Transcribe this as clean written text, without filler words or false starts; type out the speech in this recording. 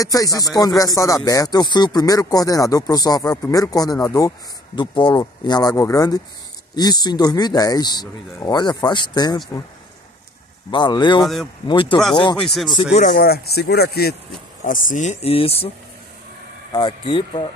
Gente fez isso com a Universidade Aberta. Eu fui o primeiro coordenador, o professor Rafael, o primeiro coordenador do Polo em Alagoa Grande. Isso em 2010. 2010. Olha, faz tempo. Valeu, muito bom. Prazer conhecer vocês. Segura agora, segura aqui. Assim, isso. Aqui para.